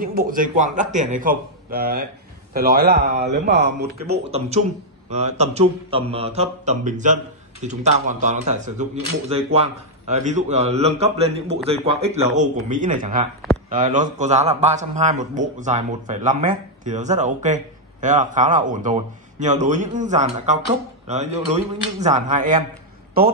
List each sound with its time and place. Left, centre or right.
0.0 s a man's voice: right